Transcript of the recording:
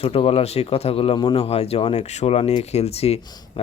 ছোটোবেলার সেই কথাগুলো মনে হয় যে অনেক শোলা নিয়ে খেলছি।